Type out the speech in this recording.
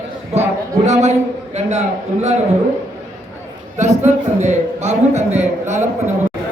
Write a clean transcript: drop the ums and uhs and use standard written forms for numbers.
ಬುಡಾಬಾಯಿ ಗಂಡ ಉಲ್ಲಾರವರು, ದಶರಥ್ ತಂದೆ ಬಾಬು ತಂದೆ ಲಾಲಪ್ಪನವರು.